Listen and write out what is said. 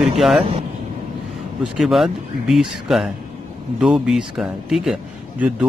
फिर क्या है, उसके बाद 20 का है, 2 20 का है, ठीक है। जो 2